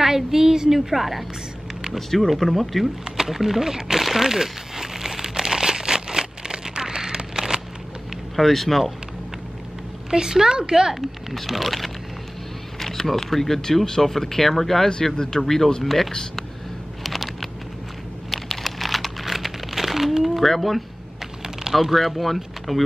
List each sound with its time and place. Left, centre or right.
0.0 s a sound: centre
0.7 s a woman's voice: centre
2.0 s speech: centre
3.2 s speech: centre
4.0 s crumpling: centre
8.4 s speech: centre
10.1 s speech: right
11.4 s speech: centre
12.7 s speech: centre
17.0 s a sound: centre
18.3 s computer keyboard: centre
20.5 s speech: centre
21.8 s speech: centre